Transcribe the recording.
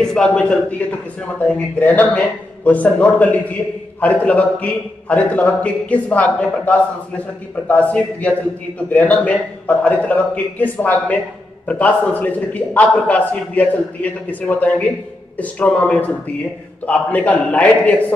किस भाग में चलती है, तो किसमें बताएंगे? ग्रेनम में। क्वेश्चन नोट कर लीजिए, हरित लवक के किस भाग में प्रकाश संश्लेषण की प्रकाशीय क्रिया चलती है, तो ग्रेनम में। और हरित लवक के किस भाग में प्रकाश संश्लेषण की अप्रकाशीय क्रिया चलती है, तो किसे बताएंगे? स्ट्रोमा में चलती है। तो आपने कहा लाइट रिएक्शन।